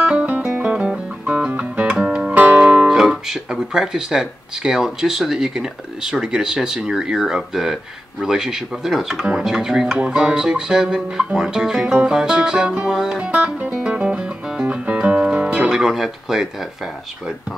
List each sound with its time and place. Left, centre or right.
0.0 s music: centre
2.0 s music: centre
2.5 s guitar: centre
2.9 s speech: centre
13.7 s music: centre